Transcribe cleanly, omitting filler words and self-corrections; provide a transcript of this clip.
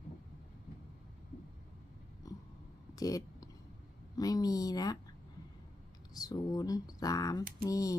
7ไม่มีแล้ว0 3นี่